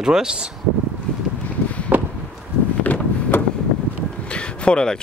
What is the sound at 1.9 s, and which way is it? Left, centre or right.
Chop, right.